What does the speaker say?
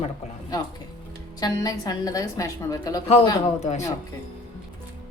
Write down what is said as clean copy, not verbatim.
ಮಾಡ್ಕೊಳ್ಳೋಣ. ಓಕೆ, ಚೆನ್ನಾಗಿ ಸಣ್ಣದಾಗಿ ಸ್ಮ್ಯಾಶ್ ಮಾಡ್ಬೇಕಲ್ಲ? ಹೌದು, ಆಶಾ. ಓಕೆ.